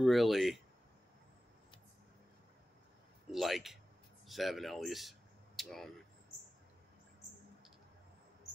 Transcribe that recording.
Really like Savinelli's.